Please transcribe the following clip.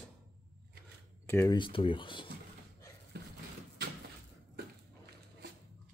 Que he visto, viejos.